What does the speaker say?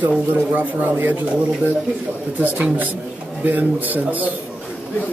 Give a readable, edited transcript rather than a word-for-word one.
Still a little rough around the edges a little bit, but this team's been since